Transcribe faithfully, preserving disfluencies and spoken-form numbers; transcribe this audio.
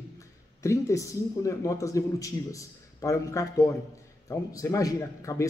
trinta e cinco notas devolutivas para um cartório. Então, você imagina a cabeça